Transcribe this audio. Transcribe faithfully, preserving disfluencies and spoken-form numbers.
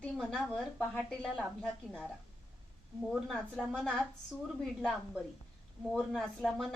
मनावर पहाटेला लाभला किनारा. मोर नाचला मनात, सूर भिडला अंबरी. मोर नाचला मनात.